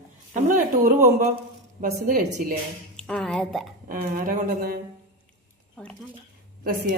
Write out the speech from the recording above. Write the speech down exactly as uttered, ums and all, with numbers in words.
നമ്മള് ടൂറ് പോകുമ്പോ ബസ്സിൽ നിന്ന് കഴിച്ചില്ലേ? ആ, അതെ. ആ, ആരാ കൊണ്ടുവന്ന്? ഓർമ്മയില്ല. റസിയ.